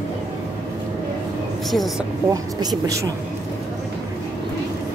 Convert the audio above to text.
Все за... О, спасибо большое.